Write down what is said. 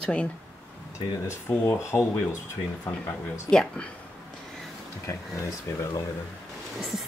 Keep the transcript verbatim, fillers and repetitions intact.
Between. So you know, there's four whole wheels between the front and back wheels. Yeah. Okay, that needs to be a bit longer then. This is